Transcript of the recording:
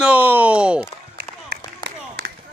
No!